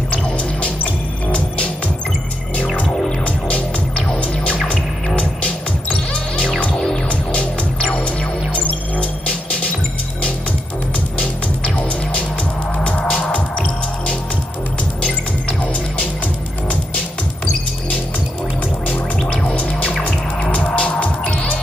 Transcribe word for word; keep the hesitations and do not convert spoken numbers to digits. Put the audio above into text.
(no speech)